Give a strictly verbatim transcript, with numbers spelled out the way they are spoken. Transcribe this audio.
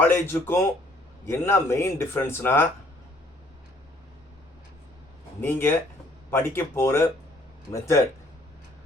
காலேஜுக்கும் என்ன மெயின் டிஃப்ரென்ஸ்னால், நீங்கள் படிக்க போகிற மெத்தட்.